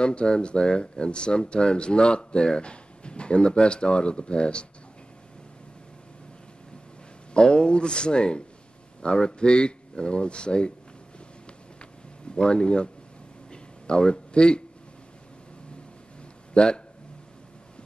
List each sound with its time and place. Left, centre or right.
0.0 s speech: left
7.3 s speech: left
12.4 s speech: left
13.5 s a sound: left
16.5 s speech: left